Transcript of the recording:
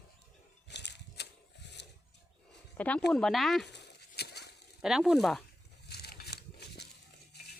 ไปทางพุ่นบ่นะ ไปทางพุ่นบ่